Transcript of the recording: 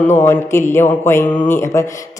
ഓനക്കില്ല, ഓൻ കൊയങ്ങി. അപ്പം.